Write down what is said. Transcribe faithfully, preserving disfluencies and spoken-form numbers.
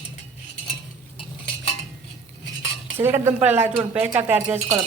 చిలకడ దుంపలు ఇలా చూడండి పేస్ట్ తయారు చేసుకోవాలి.